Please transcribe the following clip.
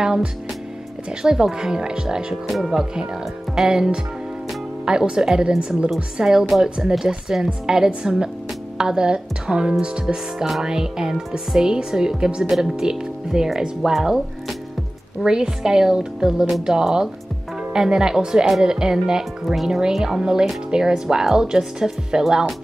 It's actually a volcano, actually. I should call it a volcano. And I also added in some little sailboats in the distance, added some other tones to the sky and the sea, so it gives a bit of depth there as well. Rescaled the little dog, and then I also added in that greenery on the left there as well, just to fill out